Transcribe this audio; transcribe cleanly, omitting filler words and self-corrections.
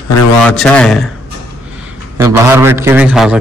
अरे वाह, अच्छा है, बाहर बैठ के भी खा सकते।